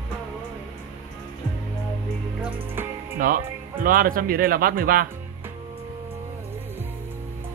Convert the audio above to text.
Đó, loa được trang bị đây là bass 13.